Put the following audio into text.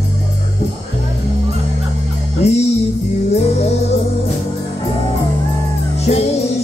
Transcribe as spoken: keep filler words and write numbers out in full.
If you ever change.